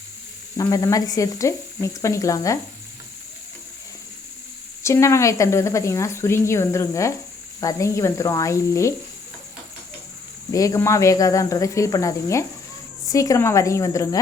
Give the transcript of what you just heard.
நம்ம இந்த மாதிரி சேர்த்துட்டு மிக்ஸ் பண்ணிக்கலாங்க. சின்ன வெங்காயத்தண்டு வந்து பார்த்திங்கன்னா சுருங்கி வந்துருங்க, வதங்கி வந்துடும் ஆயிலே. வேகமாக வேகாதான்றதை ஃபீல் பண்ணாதீங்க, சீக்கிரமாக வதங்கி வந்துருங்க.